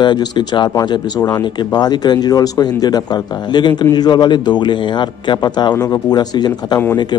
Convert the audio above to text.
है जिसके 4-5 एपिसोड आने के बाद ही क्रंचीरोल उसको हिंदी डब करता है। लेकिन क्रंचीरोल वाले दोगले हैं यार, क्या पता उन्होंने पूरा सीजन खत्म होने के